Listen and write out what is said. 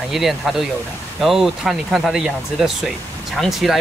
业链它都有的。然后它，你看它的养殖的水，长期来。